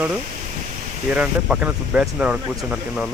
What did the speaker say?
తీరా అంటే పక్కన బ్యాచ్ ఉంది అన్నమాట, కూర్చున్నారు కింద వాళ్ళు.